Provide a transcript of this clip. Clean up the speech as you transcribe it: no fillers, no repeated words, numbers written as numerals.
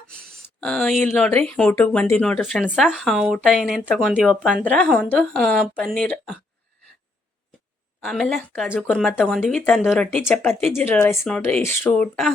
ಇಲ್ಲಿ ನೋಡ್ರಿ, ಊಟಕ್ಕೆ ಬಂದೀವಿ ನೋಡ್ರಿ ಫ್ರೆಂಡ್ಸ. ಊಟ ಏನೇನು ತೊಗೊಂಡಿವಪ್ಪ ಅಂದ್ರೆ ಒಂದು ಪನ್ನೀರ್, ಆಮೇಲೆ ಕಾಜು ಕುರ್ಮ ತೊಗೊಂಡಿವಿ, ತಂದೂರಿ ರೊಟ್ಟಿ, ಚಪಾತಿ, ಜೀರಾ ರೈಸ್ ನೋಡ್ರಿ. ಇಷ್ಟು ಊಟ.